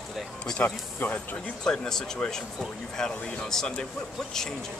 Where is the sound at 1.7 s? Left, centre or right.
Centre.